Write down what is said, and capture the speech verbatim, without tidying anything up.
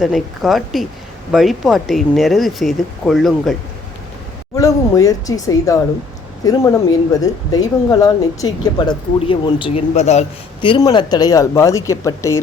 காட்டி வழிபாட்டை நிறைவு செய்து கொள்ளுங்கள். எவ்வளவு முயற்சி செய்தாலும் திருமணம் என்பது தெய்வங்களால் நிச்சயிக்கப்படக்கூடிய ஒன்று என்பதால் திருமண தடையால் பாதிக்கப்பட்ட.